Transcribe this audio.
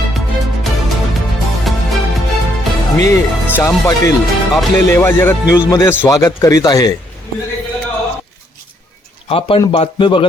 मी श्याम पाटील आपले लेवा जगत न्यूजमध्ये स्वागत करीत आहे. आपण बातमी बघत.